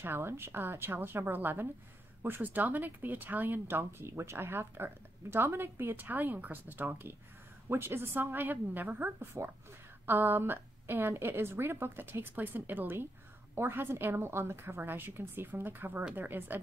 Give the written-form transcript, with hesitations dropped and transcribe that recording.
Challenge, challenge number 11, which was Dominic the Italian Donkey, which I have, Dominic the Italian Christmas Donkey, which is a song I have never heard before. And it is read a book that takes place in Italy or has an animal on the cover. And as you can see from the cover, there is a